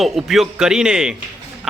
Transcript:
ઉપયોગ કરીને.